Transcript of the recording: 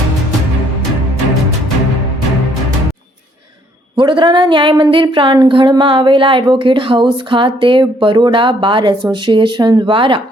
વડોદરાના ન્યાય મંદિર પ્રાંગણમાં આવેલા એડવોકેટ હાઉસ ખાતે બરોડા બાર એસોસિએશન દ્વારા.